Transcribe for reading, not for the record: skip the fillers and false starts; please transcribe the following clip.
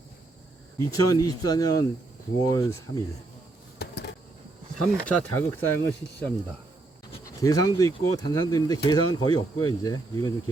2024년 9월 3일 3차 자극사양을 실시합니다. 계상도 있고 단상도 있는데 계상은 거의 없고요. 이제 이건 좀.